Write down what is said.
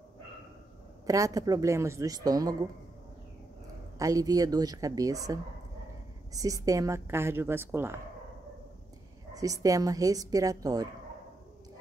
Trata problemas do estômago, alivia dor de cabeça, sistema cardiovascular, sistema respiratório.